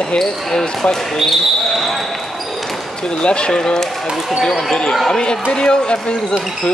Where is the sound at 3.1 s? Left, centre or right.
Left.